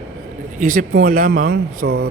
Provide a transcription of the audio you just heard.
Isip ko nga lamang, so.